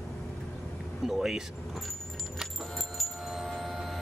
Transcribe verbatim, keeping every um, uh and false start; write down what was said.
Noise.